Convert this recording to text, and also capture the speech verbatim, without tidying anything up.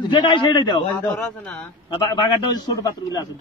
যেটাই সেটাই দাও। বাগার দাও, ছোট পাত্রগুলো আছে।